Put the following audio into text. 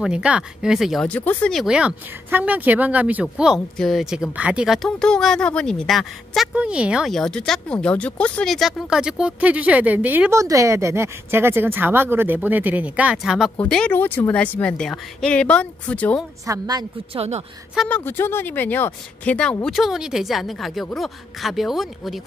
보니까 여기서 여주 꽃순이고요. 상면 개방감이 좋고 지금 바디가 통통한 화분입니다. 짝꿍이에요. 여주 짝꿍, 여주 꽃순이 짝꿍까지 꼭 해주셔야 되는데 1번도 해야 되네. 제가 지금 자막으로 내보내드리니까 자막 그대로 주문하시면 돼요. 1번 9종 39,000원. 39,000원이면요. 개당 5,000원이 되지 않는 가격으로 가벼운 우리.